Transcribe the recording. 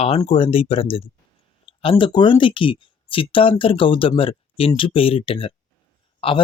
ஆண் குழந்தை பிறந்தது. அந்த குழந்தைக்கு சித்தாந்தர் கௌதமர் என்று பெயரிட்டனர். அவர்.